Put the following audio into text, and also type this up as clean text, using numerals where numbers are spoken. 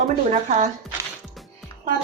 มาดูนะคะ ความ